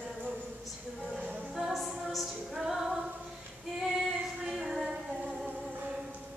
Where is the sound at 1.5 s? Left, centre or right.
Centre.